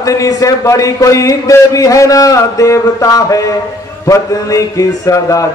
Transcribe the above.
पत्नी से बड़ी कोई देवी है ना देवता है, पत्नी की सदा।